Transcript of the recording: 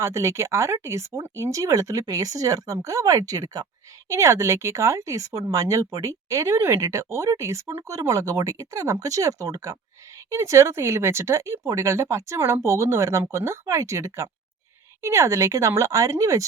അതിലേക്ക് 1/2 ടീസ്പൂൺ ഇഞ്ചി വെളുത്തുള്ളി പേസ്റ്റ് ചേർത്ത് നമുക്ക് വഴറ്റിയെടുക്കാം. ഇനി അതിലേക്ക് 1/4 ടീസ്പൂൺ മഞ്ഞൾപ്പൊടി, എരിവിന് വേണ്ടിയിട്ട് 1 ടീസ്പൂൺ കുരുമുളക് പൊടി, ഇത്ര നമുക്ക് ചേർത്ത് കൊടുക്കാം. ഇനി ചെറു തീയിൽ വെച്ചിട്ട് ഈ പൊടികളുടെ പച്ചമണം പോകുന്നവരെ നമുക്കൊന്ന് വഴറ്റിയെടുക്കാം. ഇനി അതിലേക്ക് നമ്മൾ അരിഞ്ഞു വെച്ച്